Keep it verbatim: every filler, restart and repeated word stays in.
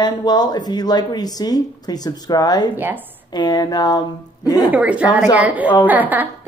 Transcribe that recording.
And well, if you like what you see, please subscribe. Yes. And um, yeah. We're gonna try that again. Oh, okay.